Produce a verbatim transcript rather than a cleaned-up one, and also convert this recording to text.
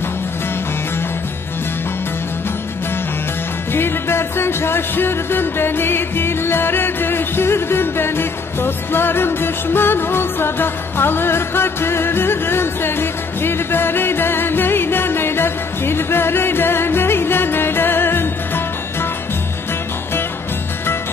Dilber sen şaşırdın beni, dillere düşürdün beni. Dostlarım düşman olsa da alır kaçırırım seni. Dilber eğlen eğlen eğlen, dilber eğlen eğlen eğlen.